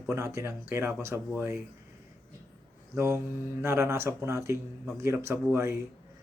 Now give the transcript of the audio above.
Po natin ang kahirapan sa buhay. Nung naranasan po nating maghirap sa buhay,